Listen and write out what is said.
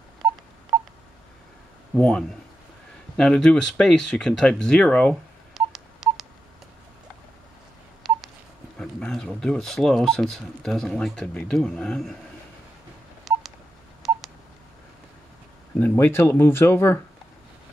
1. Now to do a space, you can type 0. But might as well do it slow since it doesn't like to be doing that. And then wait till it moves over.